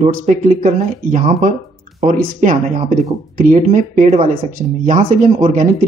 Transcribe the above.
Dots पे click करना है यहाँ पर और इस पे आना है। यहाँ पे देखो क्रिएट में पेड वाले सेक्शन में, यहाँ से भी हम ऑर्गेनिक।